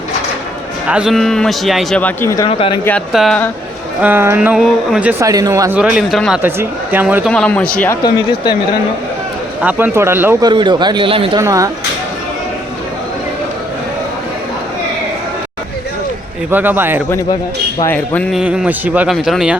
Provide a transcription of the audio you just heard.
अजून म्हशी यायच्या बाकी मित्रांनो, कारण की आत्ता 9 म्हणजे 9:30 वाजू राहिले मित्रांनो आताची, त्यामुळे तुम्हाला म्हशी हा कमी दिसत आहे मित्रांनो. आपण थोडा लवकर व्हिडिओ काढलेला मित्रांनो हा. हे बघा बाहेर पण, हे बघा बाहेर पण म्हशी बघा मित्रांनो या.